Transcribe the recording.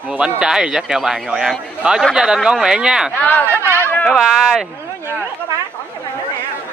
Mua bánh trái thì dắt ra bàn ngồi ăn. Thôi chúc gia đình ngon miệng nha. Bye bye.